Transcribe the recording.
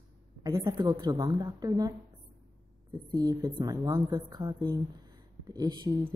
I guess I have to go to the lung doctor next to see if it's my lungs that's causing the issues.